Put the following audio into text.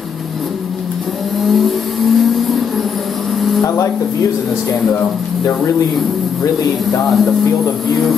I like the views in this game, though. They're really, really done. The field of view.